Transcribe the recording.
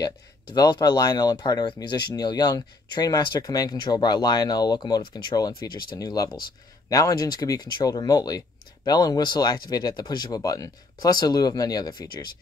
Developed by Lionel in partner with musician Neil Young, Trainmaster Command Control brought Lionel locomotive control and features to new levels. Now engines could be controlled remotely, bell and whistle activated at the push of a button, plus a slew of many other features.